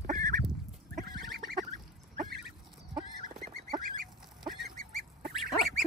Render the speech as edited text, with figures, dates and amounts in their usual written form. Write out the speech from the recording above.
Oh,